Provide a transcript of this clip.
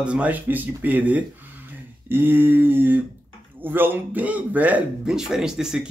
Mais difíceis de perder. E o violão bem velho, bem diferente desse aqui.